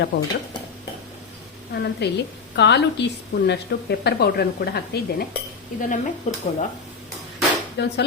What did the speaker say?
Powder. ಆನಂತರ ಇಲ್ಲಿ 1/4 tea ಸ್ಪೂನ್ನಷ್ಟು pepper ಪೌಡ್ರನ್ನು ಕೂಡ ಹಾಕ್ತಾ ಇದ್ದೇನೆ. ಇದನ್ನೊಮ್ಮೆ ಹುರ್ಕೊಳ್ಳುವ. ಇದೊಂದು ಸ್ವಲ್ಪ.